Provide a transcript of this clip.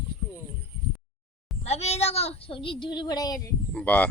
ভাবি, এই দেখো সবজির ঝুড়ি ভরে গেছে। বাহ।